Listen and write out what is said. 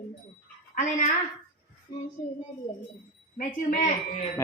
อะไรนะ แม่ชื่อแม่เดือนค่ะ แม่ชื่อแม่